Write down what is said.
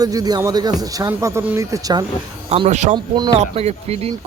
যদি আমাদের কাছে শান পাথর নিতে চান, আমরা সম্পূর্ণ আপনাকে ফিডিং।